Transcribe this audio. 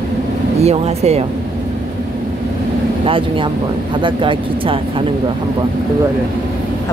이용하세요. 나중에 한번 바닷가 기차 가는 거 한번 그거를.